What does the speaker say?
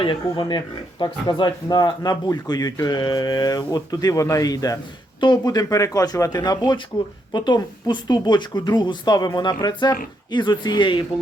Яку вони, так сказати, набулькають, от туди вона і йде. То будемо перекачувати на бочку, потім пусту бочку другу ставимо на прицеп і з оцієї,